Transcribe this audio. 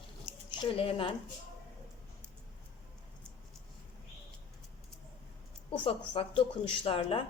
Şöyle hemen ufak ufak dokunuşlarla.